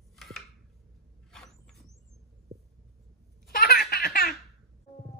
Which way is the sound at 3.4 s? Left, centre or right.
Left.